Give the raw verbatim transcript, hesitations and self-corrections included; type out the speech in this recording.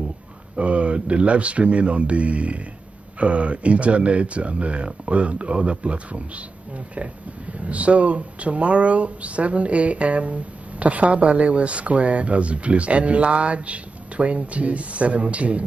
uh, the live streaming on the uh, internet and uh, other, other platforms. Okay. So tomorrow, seven A M, Tafawa Balewa Square. That's the place to be. Enlarge twenty seventeen.